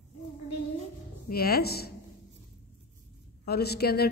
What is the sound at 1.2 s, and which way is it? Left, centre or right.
Speech, left.